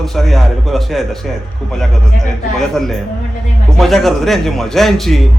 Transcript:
अरे यार, हे लोक असे आहेत, असे आहेत, खूप मजा करतात. यांची मजा चालली आहे, खूप मजा करतात रे, यांची मजा यांची.